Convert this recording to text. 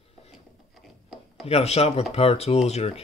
You got a shop with power tools, you're